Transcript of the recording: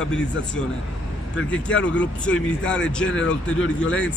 Stabilizzazione, perché è chiaro che l'opzione militare genera ulteriori violenze.